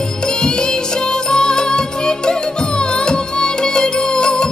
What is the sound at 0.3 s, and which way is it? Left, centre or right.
Music, left.